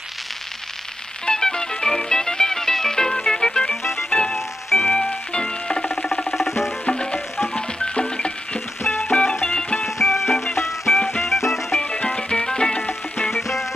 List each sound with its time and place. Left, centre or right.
1.2 s music: centre
4.4 s music: centre
4.9 s music: centre
6.2 s music: centre
6.9 s music: centre
9.8 s music: centre
12.2 s music: centre
13.3 s music: centre